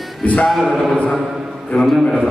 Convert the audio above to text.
विशाल गर्नुपर्छ, योभन्दा।